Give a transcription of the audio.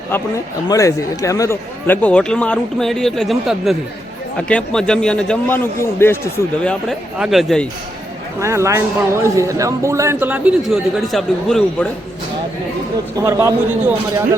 આપણને મળે છે. એટલે અમે તો લગભગ હોટલમાં આ રૂટમાં હેડીએ એટલે જમતા જ નથી, આ કેમ્પમાં જમીએ. અને જમવાનું કેવું બેસ્ટ, શુદ્ધ. હવે આપણે આગળ જઈએ. અહીંયા લાઈન પણ હોય છે, એટલે આમ બહુ લાઈન તો લાંબી નથી હોતી, ઘડી આપણે ઊભું રહેવું પડે. અમારા બાબુજી જો અમારે આગળ.